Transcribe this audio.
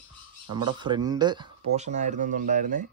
നമ്മുടെ front portion ആയിരുന്നു എന്നുണ്ടായിരുന്നേ.